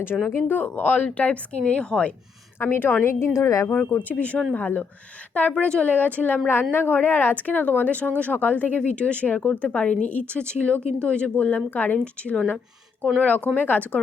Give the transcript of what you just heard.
জন্য, কিন্তু all type স্কিনেই হয়। আমি এটা অনেক দিন ধরে ব্যবহার করছি, ভীষণ ভালো। তারপরে চলে গেছিলাম রান্নাঘরে। আর আজকে না তোমাদের সঙ্গে সকাল থেকে ভিডিও শেয়ার করতে পারিনি, ইচ্ছে ছিল কিন্তু ওই যে বললাম কারেন্ট ছিল না, কোনো রকমে কাজকর্ম।